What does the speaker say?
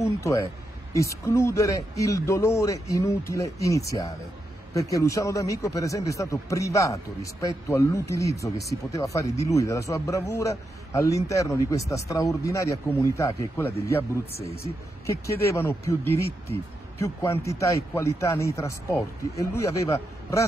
Punto è escludere il dolore inutile iniziale, perché Luciano D'Amico per esempio è stato privato rispetto all'utilizzo che si poteva fare di lui, della sua bravura, all'interno di questa straordinaria comunità che è quella degli abruzzesi, che chiedevano più diritti, più quantità e qualità nei trasporti, e lui aveva